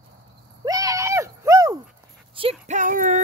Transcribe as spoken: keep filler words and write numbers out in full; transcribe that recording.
Woo-hoo! Chick power!